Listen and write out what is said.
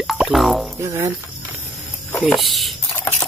Tuh, ya kan? Fish.